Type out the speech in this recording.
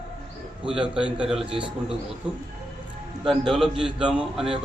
పూజా కైంకర్యాలు చేసుకుంటూ పోతూ దాన్ని డెవలప్ చేద్దాము అనే.